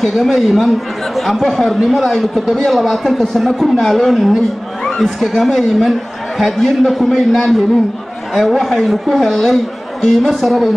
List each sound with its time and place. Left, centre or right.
0.0 s speech: centre
4.8 s a sound: centre
5.2 s speech: centre